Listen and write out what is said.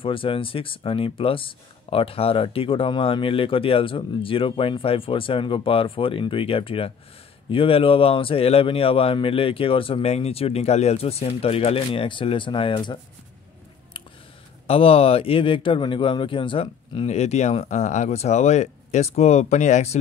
476 अनि प्लस 18। टीको ठाउँमा हामीहरूले कति हाल्छौँ? 0.547को power 4 into e cap theta. यो भ्यालु अब आउँछ। यसलाई पनि अब हामीहरूले के गर्छौँ? म्याग्निच्युड निकालिहाल्छौँ सेम तरिकाले, अनि एक्सेलरेसन आइहाल्छ। अब ए भेक्टर भनेको हाम्रो के हुन्छ? यति आएको छ। अब यसको पनि।